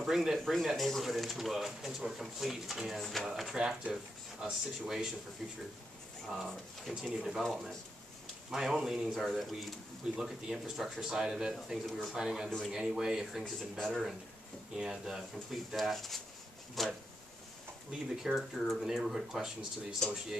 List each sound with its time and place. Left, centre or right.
0.0 s speech: centre
7.0 s speech: centre
12.4 s speech: centre
12.7 s speech: centre
13.4 s speech: centre
14.8 s speech: centre
17.9 s speech: centre